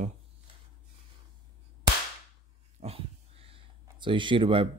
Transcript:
Oh. So you shoot it by